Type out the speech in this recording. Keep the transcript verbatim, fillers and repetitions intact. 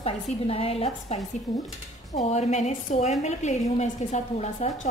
Spicy बनाया है, love spicy food. और मैंने सोया मिल्क ले रही हूँ मैं इसके साथ थोड़ा सा।